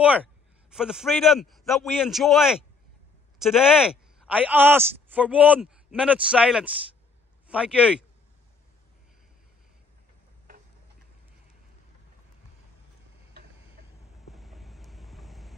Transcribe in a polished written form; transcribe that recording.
For the freedom that we enjoy today, I ask for 1 minute silence. Thank you.